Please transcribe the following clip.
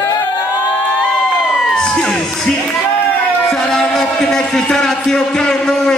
Shit. Shout out Love Connection, shout out TOK Louis.